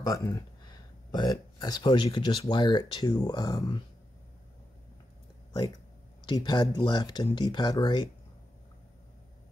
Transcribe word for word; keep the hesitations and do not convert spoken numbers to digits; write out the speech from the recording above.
Button, but I suppose you could just wire it to um, like D-pad left and D-pad right.